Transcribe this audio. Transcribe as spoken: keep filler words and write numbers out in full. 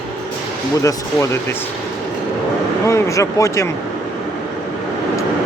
Буде сходитись. Ну і вже потім.